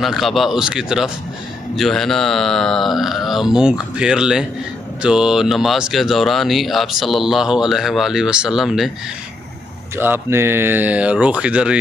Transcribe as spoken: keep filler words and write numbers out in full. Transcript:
काबा उसकी तरफ जो है ना मुंह फेर लें। तो नमाज के दौरान ही आप सल्लल्लाहु अलैहि वसल्लम ने आपने रुख इधर।